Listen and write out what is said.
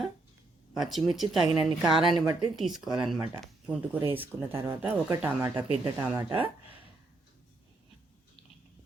పచ్చిమిర్చి తగినన్ని కారాన్ని బట్టి తీసుకోవాలన్నమాట. పుంటికూర వేసుకున్న తర్వాత ఒక టమాటా, పెద్ద టమాటా.